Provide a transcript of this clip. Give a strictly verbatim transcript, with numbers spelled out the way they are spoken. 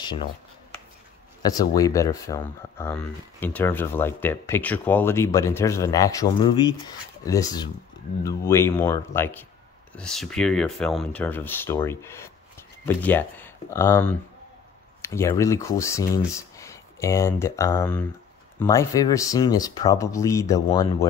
That's a way better film, um, in terms of like the picture quality, but in terms of an actual movie, this is way more like superior film in terms of story. But yeah, um, yeah, really cool scenes. And, um, my favorite scene is probably the one where